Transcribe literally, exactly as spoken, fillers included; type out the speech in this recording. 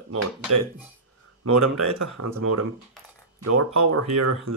Modem data and the modem door power here.